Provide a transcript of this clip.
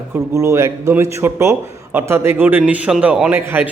খুরগুলো একদমই ছোট, অর্থাৎ এই গরুটির নিঃসন্দেহে অনেক হাইট।